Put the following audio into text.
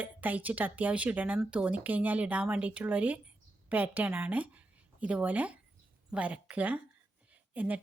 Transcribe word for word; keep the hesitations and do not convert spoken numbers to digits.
തയ്ച്ചിട്ട് അത്യാവശ്യം ഇടണമെന്ന് തോന്നിക്കഴിഞ്ഞാൽ ഇടാൻ വേണ്ടിയിട്ടുള്ളൊരു പാറ്റേണാണ്. ഇതുപോലെ വരക്കുക. എന്നിട്ട്.